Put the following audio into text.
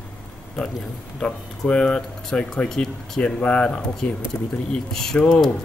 dot ຫຍັງ dot ຄ່ອຍຄິດຂຽນວ່າເນາະ. ໂອເຄ ມັນຈະມີຕົວນີ້ອີກ show.